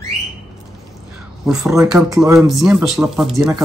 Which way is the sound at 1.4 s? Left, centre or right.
Centre.